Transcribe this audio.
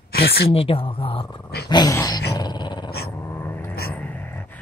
Pissing the dog off.